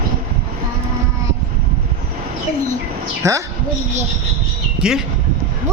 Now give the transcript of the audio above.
হ্যাঁ, কি?